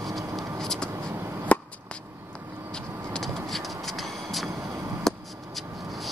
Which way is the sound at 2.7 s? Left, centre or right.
Centre.